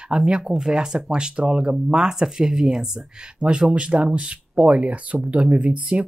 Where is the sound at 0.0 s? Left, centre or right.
Centre.